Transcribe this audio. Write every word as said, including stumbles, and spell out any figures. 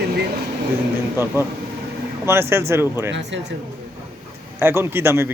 তিন দিন। দুই তিন দিন পর পর, মানে সেলসের উপরে। হ্যাঁ, সেলসের উপরে। এখন কি দামে?